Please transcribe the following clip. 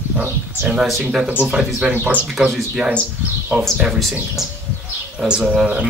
And I think that the bullfight is very important because it's behind of everything. As a